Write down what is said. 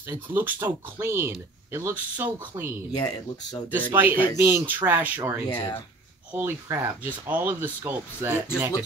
It looks so clean. It looks so clean. Yeah, it looks so dirty. Despite it being trash-oriented. Yeah. Holy crap. Just all of the sculpts that NECA